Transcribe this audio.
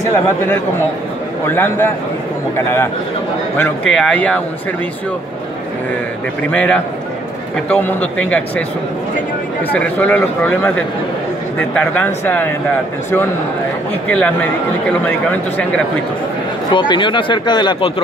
La va a tener como Holanda y como Canadá. Bueno, que haya un servicio de primera, que todo el mundo tenga acceso, que se resuelvan los problemas de tardanza en la atención y que los medicamentos sean gratuitos. Su opinión acerca de la controversia.